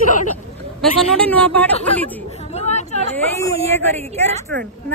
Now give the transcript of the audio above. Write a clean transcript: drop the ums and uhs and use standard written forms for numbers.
ବେସନ ଗୋଟେ ନୂଆ ପାହାଡ଼ ଖୋଲିଛି ଏଇ ଇଏ କରିକି କେ ରେଷ୍ଟୁରାଣ୍ଟ।